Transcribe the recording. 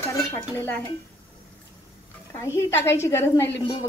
प्रकारे फाटलेला आहे. काही टाकायची गरज नाही लिंबू.